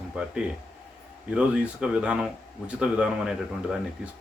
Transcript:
Party ఈరోజు ఇసుక విధానం ఉచిత విధానం అనేటటువంటి దాన్ని.